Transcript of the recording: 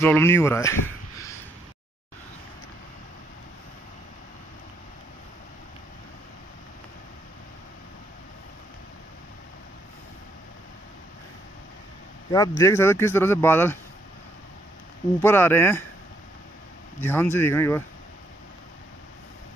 Problem नहीं हो रहा है। आप देख सकते हो किस तरह से बादल ऊपर आ रहे हैं, ध्यान से देखना एक बार।